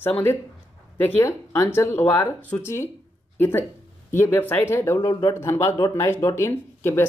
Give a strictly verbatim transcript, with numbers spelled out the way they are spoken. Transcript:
संबंधित देखिए अंचलवार सूची इतने ये वेबसाइट है W W dot Dhanbad dot nic dot in के।